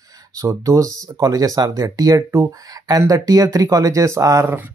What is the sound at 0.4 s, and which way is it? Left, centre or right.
Speech, right.